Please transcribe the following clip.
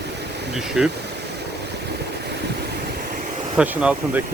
Düşüp taşın altındaki.